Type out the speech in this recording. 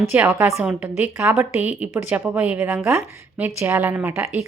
మంచి అవకాశం ఉంటుంది. కాబట్టి ఇప్పుడు చెప్పబోయే విధంగా మీరు చేయాలన్నమాట.